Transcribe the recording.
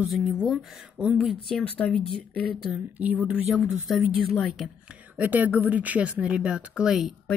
За него он будет всем ставить это, и его друзья будут ставить дизлайки. Это я говорю честно, ребят. Клей.